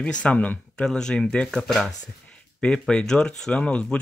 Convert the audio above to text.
Vi sa mnom, predlaže im deka prase. Pepa i Đorđ su veoma uzbuđeni.